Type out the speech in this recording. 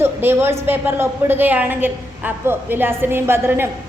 Divorce പേപ്പറിൽ ഒപ്പിടുകയാണെങ്കിൽ അപ്പോൾ വിലാസിനിയും ഭദ്രനും.